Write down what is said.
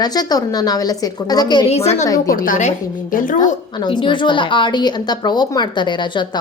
ರಜತ್ ಅವ್ರನ್ನ ನಾವೆಲ್ಲ ಸೇರ್ಕೊಂಡು ಅದಕ್ಕೆ ರೀಸನ್ ಅನ್ನು ಕೊಡ್ತಾರೆ. ಎಲ್ಲರೂ ಇಂಡಿವಿಜುವಲ್ ಆಡಿ ಅಂತ ಪ್ರವೋಕ್ ಮಾಡ್ತಾರೆ ರಜತ್.